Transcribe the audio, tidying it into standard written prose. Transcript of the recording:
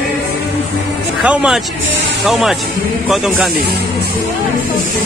How much? How much? Cotton candy.